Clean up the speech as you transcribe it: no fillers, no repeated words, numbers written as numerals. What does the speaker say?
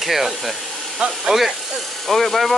해요. 네. 오케이, 오케이, 바이바이.